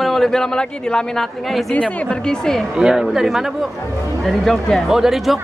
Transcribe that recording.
Mau lebih lama lagi di laminating aja isinya, Bu. Bergizi. Iya, Ibu dari mana, Bu? Dari Jogja. Oh, dari Jogja.